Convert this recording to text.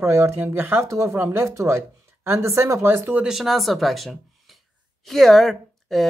Priority, and we have to work from left to right. And the same applies to addition and subtraction. Here,